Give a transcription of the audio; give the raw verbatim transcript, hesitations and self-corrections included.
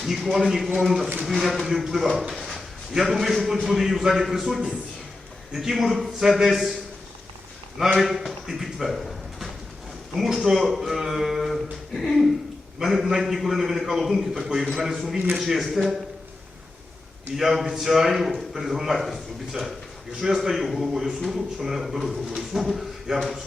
Ніколи нікого на суду ніяко не впливав. Я думаю, що тут люди є в залі присутні, які можуть це десь навіть і підтвердити. Тому що е, в мене навіть ніколи не виникало думки такої, в мене сумління чисте, і я обіцяю перед громадськістю, обіцяю, якщо я стаю головою суду, що мене оберуть головою суду, я.